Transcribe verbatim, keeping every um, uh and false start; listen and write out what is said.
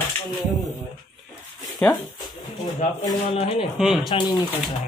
क्या? वो झापन वाला है ना, अच्छा नहीं निकलता है।